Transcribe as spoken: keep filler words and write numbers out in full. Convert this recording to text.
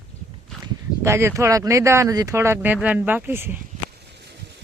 ગાજર થોડાક નેદવાના, હજી થોડાક નેદવાના બાકી છે.